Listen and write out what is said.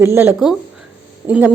పిల్లలకు ఇంకా.